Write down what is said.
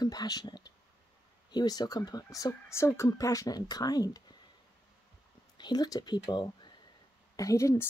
Compassionate. He was so compassionate and kind. He looked at people and he didn't